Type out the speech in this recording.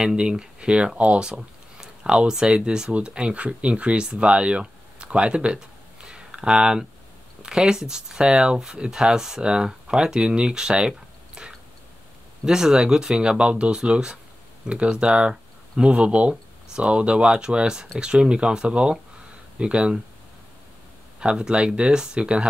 Ending here also. I would say this would increase value quite a bit. Case itself, it has a quite unique shape. This is a good thing about those Loox, because they are movable, so the watch wears extremely comfortable. You can have it like this, you can have